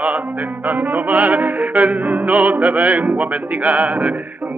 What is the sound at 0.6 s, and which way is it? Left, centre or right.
Music, right.